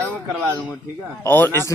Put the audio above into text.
करवा दूंगा, ठीक है। और इस।